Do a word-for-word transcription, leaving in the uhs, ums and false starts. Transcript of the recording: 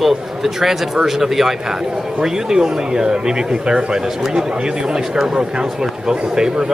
The transit version of the iPad. Were you the only, uh, maybe you can clarify this, were you the, you the only Scarborough councillor to vote in favor of